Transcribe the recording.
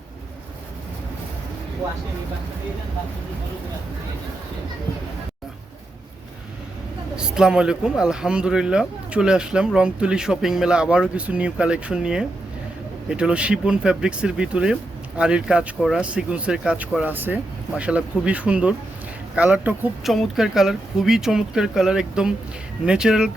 আসসালামু আলাইকুম। আলহামদুলিল্লাহ, চলে আসলাম রংতুলি শপিং মেলা আবারও কিছু নিউ কালেকশন নিয়ে। এটা হলো শিপন ফ্যাব্রিক্সের ভিতরে আরির কাজ করা, সিকুয়েন্সের কাজ করা আছে। মাশাআল্লাহ, খুবই সুন্দর কালারটা, খুব চমৎকার কালার, খুবই চমৎকার কালার, একদম ন্যাচারাল।